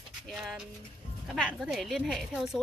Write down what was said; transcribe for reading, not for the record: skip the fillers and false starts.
Thì các bạn có thể liên hệ theo số.